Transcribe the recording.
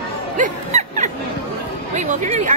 Wait, well, if you're gonna be